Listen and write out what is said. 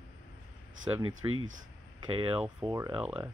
73s KL4LS.